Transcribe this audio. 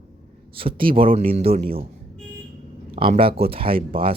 সত্যিই বড় নিন্দনীয়। আমরা কোথায় বাস।